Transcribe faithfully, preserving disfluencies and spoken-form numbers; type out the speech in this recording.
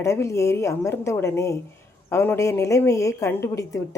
கடவில் ஏறி அமர்ந்தவுடனே அவனுடைய நிலைமையைக் கண்டுபிடித்து விட்டார்.